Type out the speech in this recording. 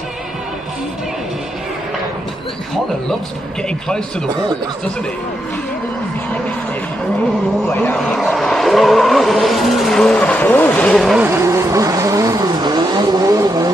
Connor loves getting close to the walls, doesn't he? He's lifted all the way down.